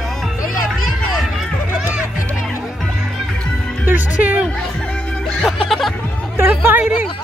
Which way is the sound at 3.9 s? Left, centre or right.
Right.